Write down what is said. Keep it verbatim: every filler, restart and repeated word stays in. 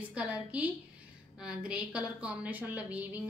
కలర్కి grey colour కాంబినేషన్లో weaving.